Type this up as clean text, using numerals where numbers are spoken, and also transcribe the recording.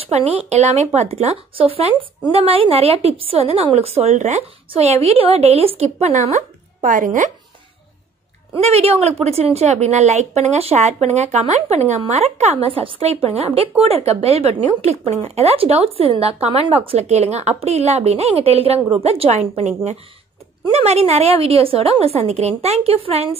பண்ணி எல்லாமே பார்த்துக்கலாம். ஸோ ஃப்ரெண்ட்ஸ், இந்த மாதிரி நிறையா டிப்ஸ் வந்து நான் உங்களுக்கு சொல்கிறேன். ஸோ என் வீடியோவை டெய்லியும் ஸ்கிப் பண்ணாமல் பாருங்கள். இந்த வீடியோ உங்களுக்கு பிடிச்சிருந்துச்சி அப்படின்னா லைக் பண்ணுங்கள், ஷேர் பண்ணுங்கள், கமெண்ட் பண்ணுங்கள், மறக்காமல் சப்ஸ்கிரைப் பண்ணுங்கள். அப்படியே கூட இருக்க பெல் பட்டனையும் கிளிக் பண்ணுங்கள். ஏதாச்சும் டவுட்ஸ் இருந்தால் கமெண்ட் பாக்ஸில் கேளுங்க. அப்படி இல்லை அப்படின்னா எங்கள் டெலிகிராம் குரூப்பில் ஜாயின் பண்ணிக்கோங்க. இந்த மாதிரி நிறையா வீடியோஸோடு உங்களை சந்திக்கிறேன். Thank you friends.